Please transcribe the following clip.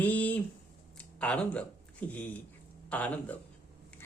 ఆనందం, ఈ ఆనందం.